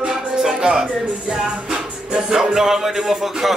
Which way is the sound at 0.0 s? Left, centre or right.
Centre.